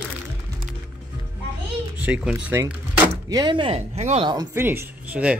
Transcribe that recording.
Daddy? Sequence thing. Yeah, man. Hang on, I'm finished. So there.